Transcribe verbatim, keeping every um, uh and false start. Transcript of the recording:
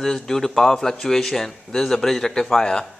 This is due to power fluctuation. This is a bridge rectifier.